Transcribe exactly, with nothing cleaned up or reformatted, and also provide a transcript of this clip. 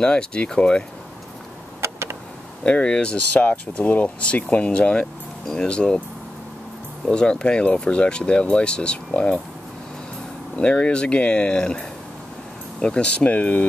Nice decoy. There he is, his socks with the little sequins on it. And his little, those aren't penny loafers actually, they have laces. Wow. And there he is again, looking smooth.